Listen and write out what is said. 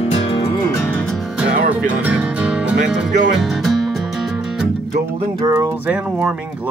Ooh, now we're feeling it. Momentum's going. Golden girls and warming glow.